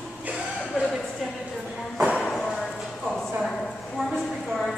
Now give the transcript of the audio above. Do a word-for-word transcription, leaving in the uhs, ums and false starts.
Would have extended their warmest regard, oh, sorry, warmest regards.